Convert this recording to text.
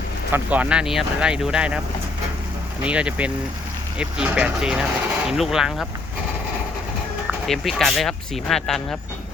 ก่อนๆหน้านี้ครับไปไล่ดูได้นะครับ อันนี้ก็จะเป็น FG8J นะครับหินลูกลังครับ เต็มพิกัดเลยครับ45 ตันครับ